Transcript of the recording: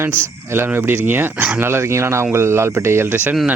Friends, எல்லோரும் எப்படி இருக்கீங்க? நல்லா இருக்கீங்களா? நான் உங்கள் லால்பேட்டை எலக்ட்ரிஷியன்.